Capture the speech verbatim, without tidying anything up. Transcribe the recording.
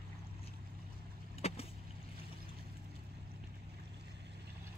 (no speech)